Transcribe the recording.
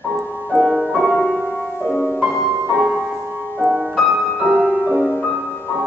(no speech)